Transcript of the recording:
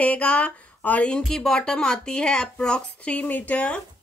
रहेगा। और इनकी बॉटम आती है अप्रॉक्स 3 मीटर।